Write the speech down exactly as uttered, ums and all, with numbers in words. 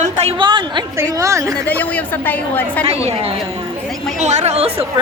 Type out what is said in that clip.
Taiwan! Ay, Taiwan! Nadayong uyab sa Taiwan. Sana Ayan. May, may Oh, ara also.